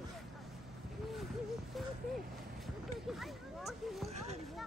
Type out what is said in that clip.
Looks like it's blocking.